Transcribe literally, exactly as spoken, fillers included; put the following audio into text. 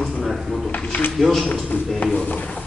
Στον αριθμό των πτήσεων και ως προς την περίοδο.